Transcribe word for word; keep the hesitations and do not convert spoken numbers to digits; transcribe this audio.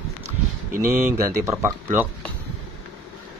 Ini ganti perpak blok.